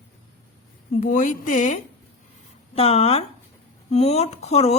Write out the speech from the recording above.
বইতে তার মোট খরচ।